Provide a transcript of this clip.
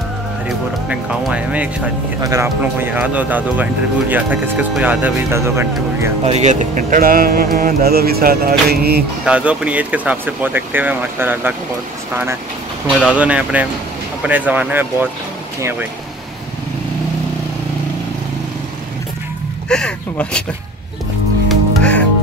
हरिपुर अपने गांव आए हुए एक शादी है। अगर आप लोगों को याद हो दादो का इंटरव्यू लिया था, किस किस को याद है भाई दादो का इंटरव्यू लिया था। और ये देखें टड़ा, दादो भी साथ आ गई। दादो अपनी एज के हिसाब से बहुत एक्टिव है माशाअल्लाह, अल्लाह का बहुत एहसान है। तो दादो ने अपने अपने ज़माने में बहुत काम किए हैं भाई। माशाअल्लाह।